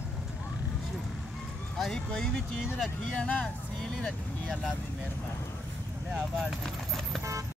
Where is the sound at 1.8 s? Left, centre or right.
Centre.